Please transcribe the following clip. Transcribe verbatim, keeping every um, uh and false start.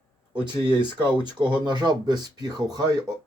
Оцієї скаутського ножа без піхов, хай.